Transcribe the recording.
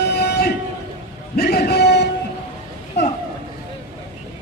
Liga.